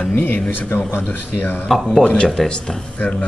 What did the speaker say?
Anni e noi sappiamo quanto sia Appoggia testa. Per la